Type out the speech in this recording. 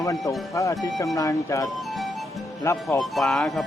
วันตกพระอาทิตย์กำลังจะ รับขอบฟ้าครับ